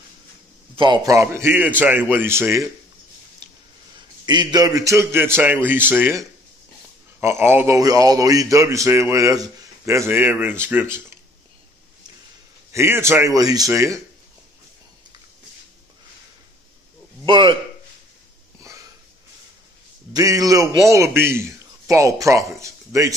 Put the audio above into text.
False prophet. He didn't change what he said. E.W. Took didn't change what he said. Although E.W. said, well, that's an error in the scripture. He didn't change what he said. But these little wannabe false prophets, they